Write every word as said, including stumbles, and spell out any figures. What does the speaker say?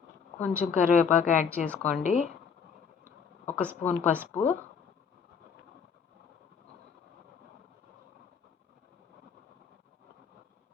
కొంచెం కరివేపాకు యాడ్ చేసుకోండి. ఒక స్పూన్ పసుపు.